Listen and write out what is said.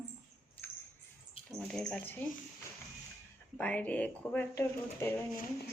তোমাদের কাছে। বাইরে খুব একটা রোদ বেরোয়নি।